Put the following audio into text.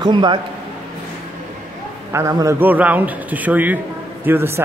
Come back and I'm going to go round to show you the other side.